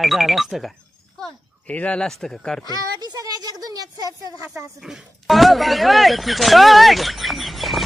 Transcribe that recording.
काय झालं असतं का? कोण? हे झालं असतं का कार्टून? ती सगळ्या जग दुनियात सहज सहज हसा हसत. ती काय?